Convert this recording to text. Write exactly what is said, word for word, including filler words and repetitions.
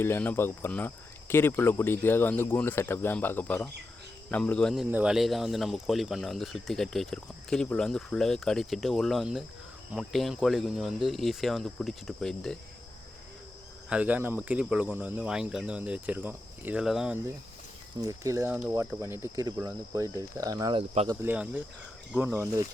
இதில் என்ன பார்க்க போகிறோம்னா, கீரிப்புல்லை பிடிக்கிறதுக்காக வந்து கூண்டு செட்டப் தான் பார்க்க போகிறோம். நம்மளுக்கு வந்து இந்த வலையை தான் வந்து நம்ம கோழி பண்ணை வந்து சுற்றி கட்டி வச்சுருக்கோம். கீரிப்புல்லை வந்து ஃபுல்லாகவே கடிச்சிட்டு உள்ளே வந்து முட்டையும் கோழி குஞ்சும் வந்து ஈஸியாக வந்து பிடிச்சிட்டு போயிடுது. அதுக்காக நம்ம கீரிப்புல்லை கொண்டு வந்து வாங்கிட்டு வந்து வந்து வச்சுருக்கோம். இதில் தான் வந்து இங்கே கீழே தான் வந்து ஓட்டை பண்ணிவிட்டு கீரிப்புல் வந்து போயிட்டு இருக்குது. அதனால் அது பக்கத்துலேயே வந்து கூண்டு வந்து வச்சு.